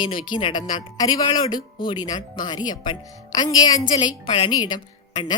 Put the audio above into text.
நோக்கி நடந்தான். அறிவாளோடு ஓடினான் மாரியப்பன். அங்கே அஞ்சலை பழனியிடம், அண்ணா.